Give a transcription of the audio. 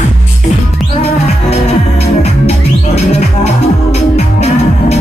(no speech)